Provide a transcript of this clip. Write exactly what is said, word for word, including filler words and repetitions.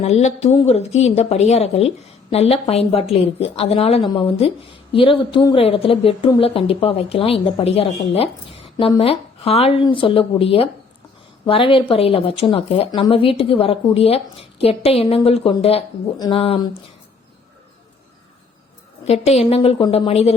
நல்லா தூங்குறதுக்கு இந்த படிகாரக்கல் நல்ல பயன்பாட்டில் இருக்குது. அதனால் நம்ம வந்து இரவு தூங்குற இடத்துல பெட்ரூமில் கண்டிப்பாக வைக்கலாம் இந்த படிகாரக்கல்லை. நம்ம ஹால்னு சொல்லக்கூடிய வரவேற்பறையில் வச்சோன்னாக்க நம்ம வீட்டுக்கு வரக்கூடிய கெட்ட எண்ணங்கள் கொண்ட நாம் கெட்ட எண்ணங்கள் கொண்ட மனிதர்.